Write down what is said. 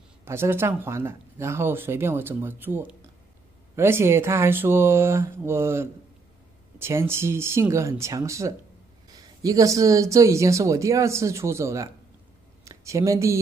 把这个账还了，然后随便我怎么做。而且他还说我前妻性格很强势，一个是这已经是我第二次出走了，前面第一。